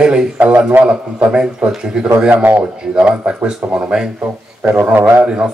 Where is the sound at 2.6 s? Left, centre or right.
Centre.